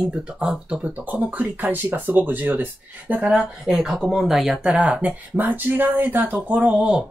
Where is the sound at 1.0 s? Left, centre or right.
Right.